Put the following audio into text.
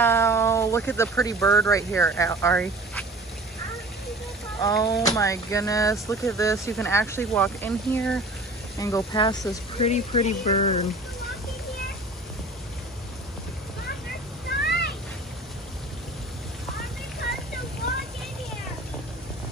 Wow, look at the pretty bird right here, Ari. Oh my goodness, look at this. You can actually walk in here and go past this pretty, pretty bird.